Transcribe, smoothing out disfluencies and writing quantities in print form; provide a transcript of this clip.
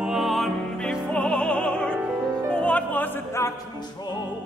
One before. What was it that controlled?